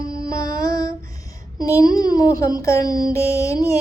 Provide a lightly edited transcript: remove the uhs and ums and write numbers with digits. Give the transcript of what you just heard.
அம்மா நின்முகம் கண்டேன்.